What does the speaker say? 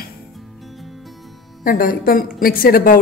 കണ്ടോ, ഇപ്പം മിക്സിയുടെ